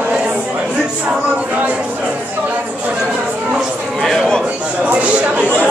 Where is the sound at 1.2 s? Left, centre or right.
Right.